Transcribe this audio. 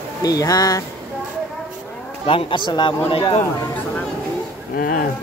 Bì ha. Vâng, assalamualaikum.